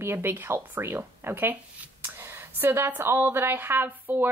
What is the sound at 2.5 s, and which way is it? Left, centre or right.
Speech, right.